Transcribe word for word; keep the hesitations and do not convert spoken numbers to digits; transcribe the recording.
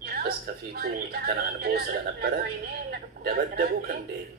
እስከ ፊቱ ተከናንቦ ስለነበረ ደበደቡክ እንዴ?